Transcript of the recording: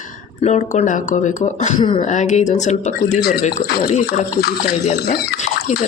ನೋಡ್ಕೊಂಡು ಹಾಕೋಬೇಕು. ಹಾಗೆ ಇದೊಂದು ಸ್ವಲ್ಪ ಕುದಿ ಬರಬೇಕು. ನೋಡಿ, ಈ ಥರ ಕುದೀತಾ ಇದೆಯಲ್ವ, ಈ ಥರ.